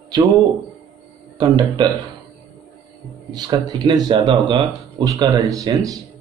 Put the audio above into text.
जो कंडक्टर जिसका थिकनेस ज़्यादा होगा उसका रेजिस्टेंस।